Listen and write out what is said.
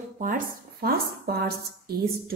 First parts is to